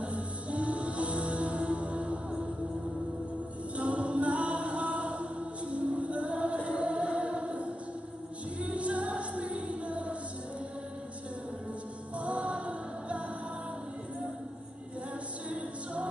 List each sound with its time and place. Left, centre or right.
0.0 s music: right
3.7 s a capella: right
8.5 s music: right
12.2 s music: right
15.5 s music: right